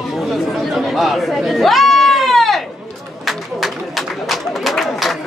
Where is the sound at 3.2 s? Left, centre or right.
Centre.